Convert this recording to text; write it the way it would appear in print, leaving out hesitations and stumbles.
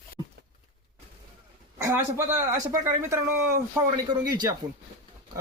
अशा प्रकारे मित्रांनो फवारणी करून घ्यायची आपण.